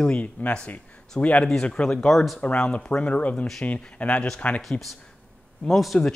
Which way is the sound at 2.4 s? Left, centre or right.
Left.